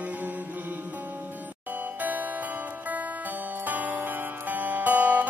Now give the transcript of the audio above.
(no speech)